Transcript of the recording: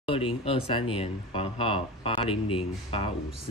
2023年环号800854。